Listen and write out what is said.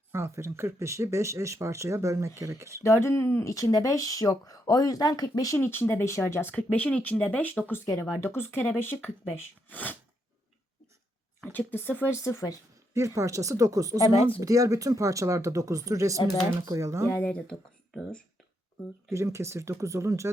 Aferin. 45'i 5 eş parçaya bölmek gerekir. 4'ün içinde 5 yok. O yüzden 45'in içinde 5'i arayacağız. 45'in içinde 5 9 kere var. 9 kere 5'i 45. Çıktı 0 0. Bir parçası 9. O zaman diğer bütün parçalar da 9'dur. Resmin üzerine koyalım. Diğerleri de 9'dur. Birim kesir 9 olunca.